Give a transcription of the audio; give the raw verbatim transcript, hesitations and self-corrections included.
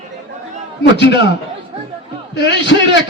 মর্জিনা, এই সেই রেখা।